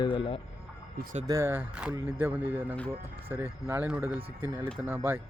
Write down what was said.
ಇದೆಲ್ಲ. ಈಗ ಸದ್ಯ ಫುಲ್ ನಿದ್ದೆ ಬಂದಿದೆ ನನಗೂ. ಸರಿ, ನಾಳೆ ನೋಡೋದಲ್ಲಿ ಸಿಗ್ತೀನಿ. ಅಲ್ಲಿ ತನಕ ಬಾಯ್.